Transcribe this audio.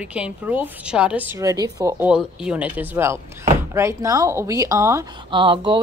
Hurricane proof shutters ready for all unit as well. Right now we are going.